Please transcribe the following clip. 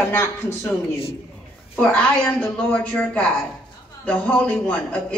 Not consume you. For I am the Lord your God, the Holy One of